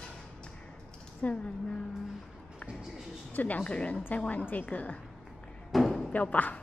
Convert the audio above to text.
再来呢，这两个人在玩这个标靶。